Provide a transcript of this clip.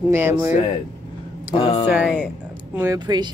Man, that's right. We appreciate.